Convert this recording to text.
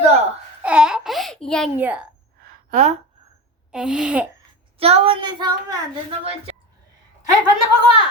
그냥요. 어? 저번에 사오면 안 된다고 했죠? 다시 반납하고 와!